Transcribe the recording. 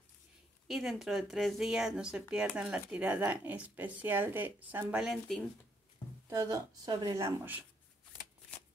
Y dentro de 3 días no se pierdan la tirada especial de San Valentín, todo sobre el amor.